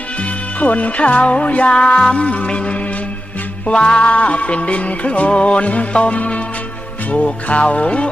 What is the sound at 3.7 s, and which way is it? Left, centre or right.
Music, left.